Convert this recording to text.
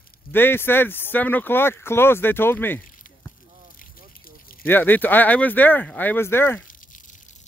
They said 7 o'clock closed, they told me. Yeah, I was there. I was there.